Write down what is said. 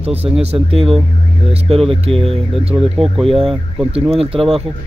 Entonces, en ese sentido, espero de que dentro de poco ya continúen el trabajo.